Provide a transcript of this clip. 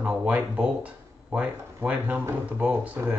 And a white bolt, white helmet with the bolts. Look at